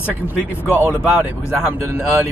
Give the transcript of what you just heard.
I completely forgot all about it because I haven't done an early